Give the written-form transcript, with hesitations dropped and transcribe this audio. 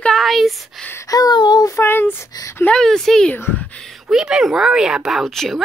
Guys, hello old friends. I'm happy to see you. We've been worried about you.